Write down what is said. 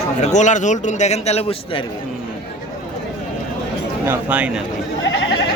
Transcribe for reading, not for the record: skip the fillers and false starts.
আর গোলার ঝোল টুল দেখেন, তাহলে বুঝতে পারবেন। না, ফাইন আর কি।